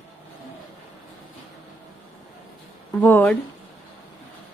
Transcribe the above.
Word.